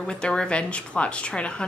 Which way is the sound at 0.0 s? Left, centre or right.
Centre.